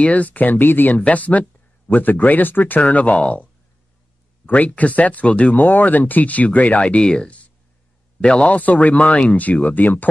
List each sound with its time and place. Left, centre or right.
0.0 s speech: left
4.5 s speech: left